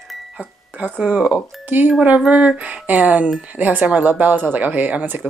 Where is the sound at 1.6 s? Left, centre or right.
Right.